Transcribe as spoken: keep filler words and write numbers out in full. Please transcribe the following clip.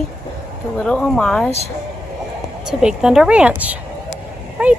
The little homage to Big Thunder Ranch. Right.